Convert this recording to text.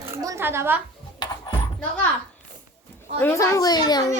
문 닫아봐. 너가 영상 내가 시작하면.